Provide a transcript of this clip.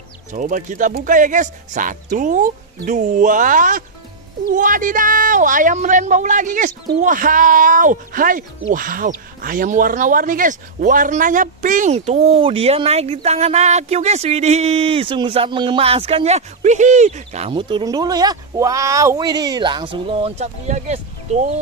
Coba kita buka ya guys. 1, 2. Wadidaw, ayam rainbow lagi guys. Wow, hai, wow, ayam warna-warni guys. Warnanya pink. Tuh, dia naik di tangan aku guys. Widih, sungguh sangat mengemaskan ya. Wih, kamu turun dulu ya. Wow, widih, langsung loncat dia guys. Tuh.